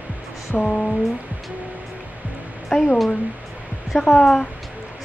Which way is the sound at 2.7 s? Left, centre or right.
Centre.